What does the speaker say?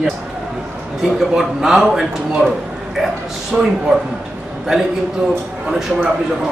Think about now and tomorrow, so important. তাহলে কিন্তু অনেক সময় আপনি যখন